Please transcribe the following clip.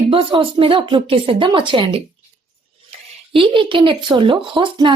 Big boss house మీద ఒక look వేసేద్దాం, వచ్చేయండి. ఈ వీకెండ్ ఎపిసోడ్ లో హోస్ట్.